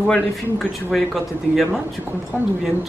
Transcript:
Tu vois les films que tu voyais quand t'étais gamin, tu comprends d'où viennent.